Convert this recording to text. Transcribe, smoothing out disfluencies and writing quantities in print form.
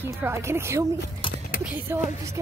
He's probably gonna kill me. Okay, so I'm just gonna.